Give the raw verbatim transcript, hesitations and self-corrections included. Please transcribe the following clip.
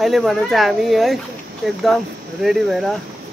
अहिले भने चाहिँ हामी है एकदम रेडी भएर।